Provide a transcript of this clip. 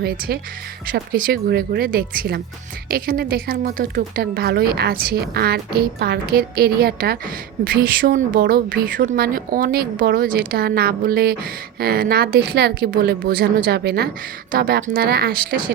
হয়েছে, সব কিছুই ঘুরে ঘুরে দেখছিলাম। এখানে দেখার মতো টুকটাক ভালোই আছে। আর এই পার্কের এরিয়াটা ভীষণ বড়, ভীষণ মানে অনেক বড়, যেটা না বলে না দেখলে আর কি বলে বোঝানো যাবে না। তবে আপনারা আসলে।